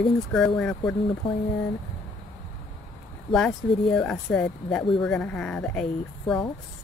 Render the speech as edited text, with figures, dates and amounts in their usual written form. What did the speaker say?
Everything's growing according to plan. Last video I said that we were going to have a frost.